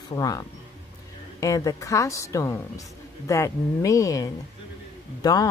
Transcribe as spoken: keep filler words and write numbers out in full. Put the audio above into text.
From, and the costumes that men don.